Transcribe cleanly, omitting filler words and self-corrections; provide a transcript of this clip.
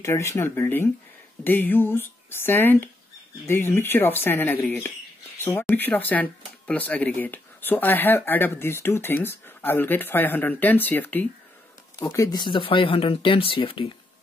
Traditional building, they use sand, they use mixture of sand and aggregate. So what mixture of sand plus aggregate? So I have add up these two things, I will get 510 CFT. Okay, this is the 510 CFT.